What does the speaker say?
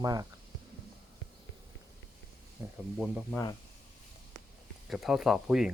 มากๆสมบูรณ์มากๆเกือบเท่าศอกผู้หญิง